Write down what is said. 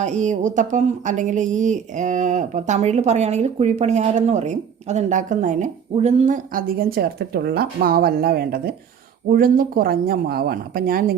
ഈ ഊത്തപ്പം അല്ലെങ്കിൽ ഈ തമിഴിൽ പറയുകയാണെങ്കിൽ കുഴിപ്പണിയാരെന്ന് പറയും. അതുണ്ടാക്കുന്നതിന് ഉഴുന്ന് അധികം ചേർത്തിട്ടുള്ള മാവല്ല വേണ്ടത്, ഉഴുന്ന് കുറഞ്ഞ മാവാണ്. അപ്പം ഞാൻ